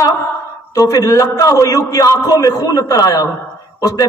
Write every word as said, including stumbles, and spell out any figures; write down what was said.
तो फिर लगता हो यूं कि आंखों में खून उतर आया हो। उसने।